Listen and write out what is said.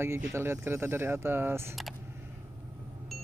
Lagi kita lihat kereta dari atas.